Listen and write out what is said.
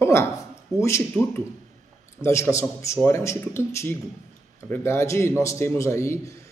Vamos lá. O Instituto da Adjudicação Compulsória é um instituto antigo. Na verdade, nós temos aí